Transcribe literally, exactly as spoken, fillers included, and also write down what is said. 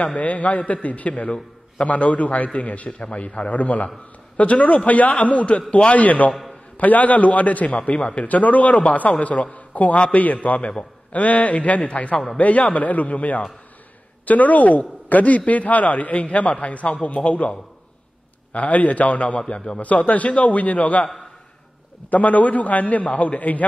မယ်ငါရဲ့သက်သေဖြစ်မယ်လို့တမန်တော်ဝတ္ထုခိုင်းတင်းငယ်ရှစ်ထဲမှာရေးထားတယ်ဟုတ်တယ်မဟုတ်လား။ဆိုတော့ကျွန်တော်တို့ဘုရားအမှုအတွက်သွားရင်တော့ဘုရားကလိုအပ်တဲ့ချိန်မှာပေးမှာဖြစ်တယ်။ကျွန်တော်တို့ကတော့ဘာစောင့်လဲဆိုတော့ခွန်အားပေးရင်သွားမယ်ပေါ့။အမေအိမ်ထဲနေထိုင်စောင့်တော့ဘယ်ရမလဲအဲ့လိုမျိုးမရအောင်။ကျွန်တော်တို့ကိုဂတိပေးထားတာတွေအိမ်ထဲမှာထိုင်စောင့်ဖို့မဟုတ်တော့ဘူး။အဲအဲ့ဒီအကြောင်းတော့မှပြန်ပြောမယ်။ဆိုတော့သန့်ရှင်းသောဝိညာဉ်တော်ကတမန်တော်ဝတ္ထုခန်းနှစ်မှာဟုတ်တယ်အိမ်ထဲ